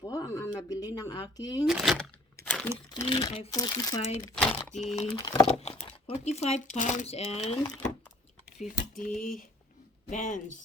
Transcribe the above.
Po ang nabili ng aking 50 ay 45, 50, £45 and 50 pence.